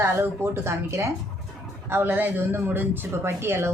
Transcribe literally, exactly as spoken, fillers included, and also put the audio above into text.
அளவு போட்டு காமிக்கிறேன். அவ்வளோதான், இது வந்து முடிஞ்சுச்சு. இப்போ பட்டி அளவு.